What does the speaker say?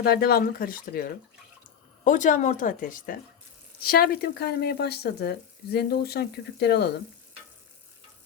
Kadar devamlı karıştırıyorum. Ocağım orta ateşte. Şerbetim kaynamaya başladı. Üzerinde oluşan köpükleri alalım.